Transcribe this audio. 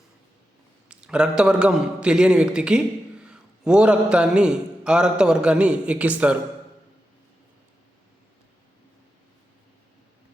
రక్తవర్గం తెలియని వ్యక్తికి ఓ రక్తాన్ని ఆ రక్తవర్గాన్ని ఎక్కిస్తారు.